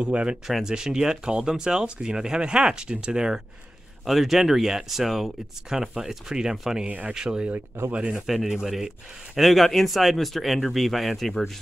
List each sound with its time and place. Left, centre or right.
0.0 s speech: right
0.7 s speech: centre
4.0 s speech: centre
6.9 s speech: right
8.3 s speech: centre
9.5 s speech: centre